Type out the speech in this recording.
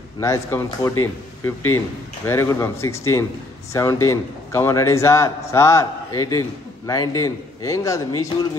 Nice, come on. 14, 15, very good ma'am. 16, 17, come on, ready sir, sir. 18, 19, ఏం కాదు, మీ షూలు.